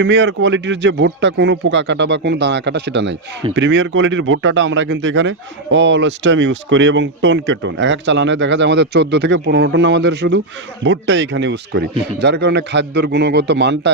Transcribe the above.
Premier কোয়ালিটির যে ভুট্টা, কোনো পোকা কাটা বা কোনো দানা কাটা সেটা নাই। প্রিমিয়ার কোয়ালিটির ভুট্টাটা আমরা কিন্তু এখানে all time use করি এবং টনকে টন এক এক চালানে দেখা যায় আমাদের 14 থেকে 15 টন আমাদের শুধু ভুট্টা এখানে ইউজ করি, যার কারণে খাদ্যের গুণগত মানটা।